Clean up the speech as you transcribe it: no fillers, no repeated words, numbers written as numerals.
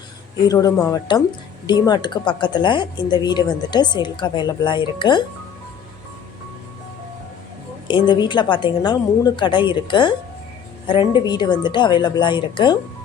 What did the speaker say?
ஈரோடு மாவட்டம் டிமார்ட்டுக்கு பக்கத்தில் இந்த வீடு வந்துட்டு சேலுக்கு அவைலபிளாக இருக்குது. இந்த வீட்டில் பார்த்தீங்கன்னா 3 கடை இருக்குது. 2 வீடு வந்துட்டு அவைலபிளாக இருக்குது.